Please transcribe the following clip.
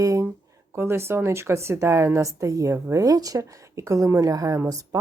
Коли сонечко сідає, настає вечір, і коли ми лягаємо спати,